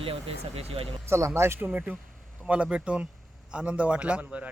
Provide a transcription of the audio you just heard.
होते सगळे शिवाजी. चला, nice to meet you. तुम्हाला भेटून आनंद वाटला. पण बरं.